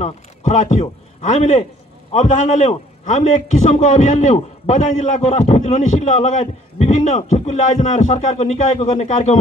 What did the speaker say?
खडा थियो। हामीले अवधारणा ल्यायौँ, हामीले एक किसिमको अभियान ल्यायौँ। बझाङ जिल्लाको राष्ट्रपति लोनी सिल्ला लगायत विभिन्न छुटकुल्ली आयोजना र सरकारको निकायको गर्ने कार्यक्रम।